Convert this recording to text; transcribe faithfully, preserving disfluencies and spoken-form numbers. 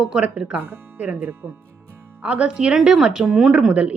போக்குவரத்திற்காக திறந்திருக்கும். ஆகஸ்ட் இரண்டு மற்றும் மூன்று முதல்.